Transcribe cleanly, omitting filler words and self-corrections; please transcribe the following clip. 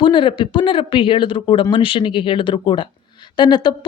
ಪುನರಪಿ ಪುನರಪಿ ಹೇಳಿದ್ರು ಕೂಡ, ಮನುಷ್ಯನಿಗೆ ಹೇಳಿದ್ರು ಕೂಡ ತನ್ನ ತಪ್ಪು.